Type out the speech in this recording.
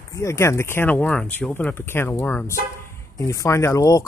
Again, the can of worms. You open up a can of worms and you find out all